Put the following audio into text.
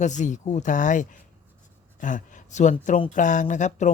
ก็ 4 คู่ท้าย ส่วนตรงกลางนะครับตรง